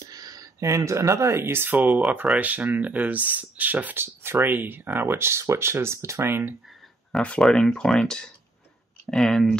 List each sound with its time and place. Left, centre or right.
0.0 s speech: right
7.1 s speech: centre